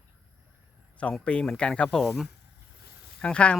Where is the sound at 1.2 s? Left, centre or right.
Centre.